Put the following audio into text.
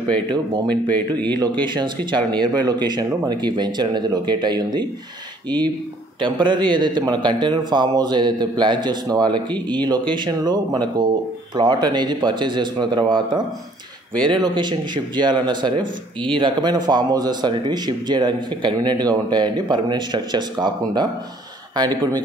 పేట, మోమిన్పేట ఈ లొకేషన్స్కి చాలా near by లొకేషన్లో మనకి ఈ వెంచర్ అనేది లొకేట్ అయ్యి ఉంది. ఈ టెంపరరీ ఏదైతే మన container farm house ఏదైతే ప్లాన్ చేస్తున్న వాళ్ళకి ఈ లొకేషన్లో మనకు ప్లాట్ అనేది పర్చేస్ చేసుకున్న తర్వాత వేరే లొకేషన్కి షిఫ్ట్ చేయాలన్నా సరే ఈ రకమైన ఫామ్ హౌసెస్ అనేటివి షిఫ్ట్ చేయడానికి కన్వీనియంట్గా ఉంటాయండి, పర్మనెంట్ స్ట్రక్చర్స్ కాకుండా. అండ్ ఇప్పుడు మీకు